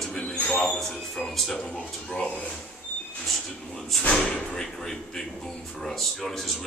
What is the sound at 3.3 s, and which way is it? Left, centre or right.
Speech, centre.